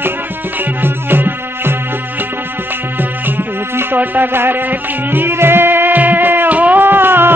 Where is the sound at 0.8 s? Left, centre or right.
Right.